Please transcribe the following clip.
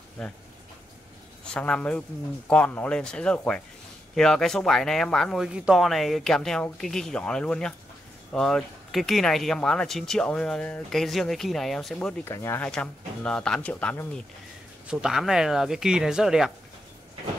Này. Sang năm mới con nó lên sẽ rất là khỏe. Thì cái số 7 này em bán một cái ki to này kèm theo cái ki nhỏ này luôn nhá. Cái ki này thì em bán là 9 triệu, cái riêng cái ki này em sẽ bớt đi cả nhà 200 là 8 triệu 800 nghìn. Số 8 này là cái ki này rất là đẹp.